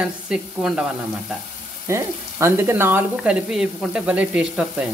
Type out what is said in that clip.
Chances ఎక్కువ ఉండవు అన్నమాట. అందుకే 4 కలిపి వేపుకుంటే భలే టేస్ట్ వస్తాయి.